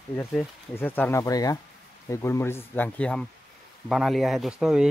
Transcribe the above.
इधर से ऐसे चढ़ना पड़ेगा। ये गोलमरीच झांकी हम बना लिया है दोस्तों। ये।